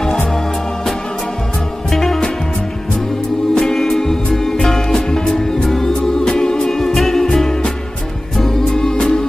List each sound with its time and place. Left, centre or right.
1.9 s music: centre
3.5 s music: centre